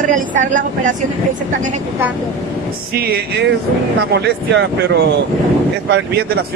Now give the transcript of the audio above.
Realizar las operaciones que hoy se están ejecutando. Sí, es una molestia, pero es para el bien de la ciudad.